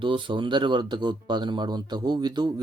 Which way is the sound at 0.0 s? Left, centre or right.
Centre.